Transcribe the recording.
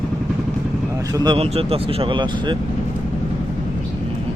সুন্দরবন চৈত্র আজকে সকালে আসছে।